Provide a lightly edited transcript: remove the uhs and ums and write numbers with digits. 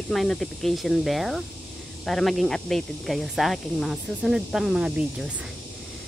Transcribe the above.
My notification bell para maging updated kayo sa aking mga susunod pang mga videos.